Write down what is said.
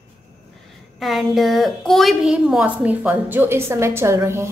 And कोई भी मौसमी फल जो इस समय चल रहे हैं।